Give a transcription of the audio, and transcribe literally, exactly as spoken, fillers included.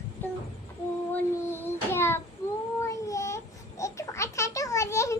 টোপনি যাবলে এইটো কথাটো।